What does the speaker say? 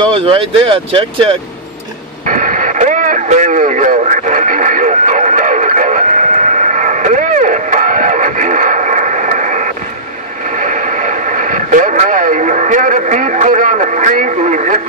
Goes right there. Check, check. There you go. That's right. You give it a beat, put it on the street, and you just